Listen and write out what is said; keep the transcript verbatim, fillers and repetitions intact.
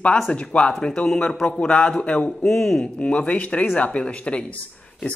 passa de quatro, então o número procurado é o um. um vezes três é apenas três.